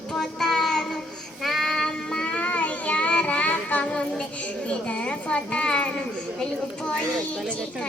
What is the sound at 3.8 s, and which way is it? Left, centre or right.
A woman's voice, left.